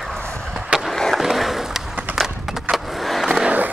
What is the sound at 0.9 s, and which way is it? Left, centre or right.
Skateboard, centre.